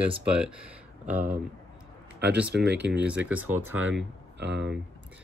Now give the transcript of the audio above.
But I've just been making music this whole time.